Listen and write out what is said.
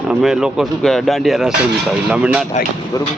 અમે લોકો શું કે દાંડિયા રાસ રમતા હોય એટલે અમે ના થાકીએ, બરોબર.